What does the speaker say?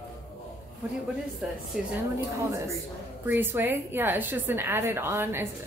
What is this, Susan? What do you call this? Breezeway? Yeah, it's just an added on.